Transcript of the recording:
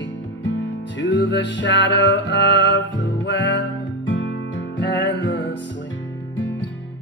To the shadow of the well and the swing.